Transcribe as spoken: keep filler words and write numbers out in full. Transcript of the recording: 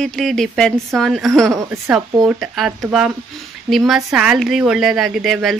Depends on support ಅಥವಾ ನಿಮ್ಮ salary ಒಳ್ಳೆಯದಾಗಿದೆ, ವೆಲ್.